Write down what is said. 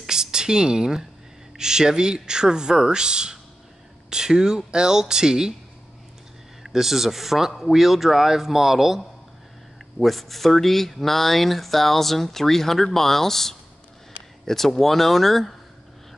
16 Chevy Traverse 2LT. This is a front wheel drive model with 39,300 miles. It's a one owner.